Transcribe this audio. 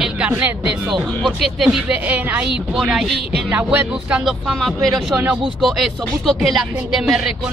El carnet de eso, porque este vive en ahí, por ahí, en la web buscando fama, pero yo no busco eso, busco que la gente me reconozca.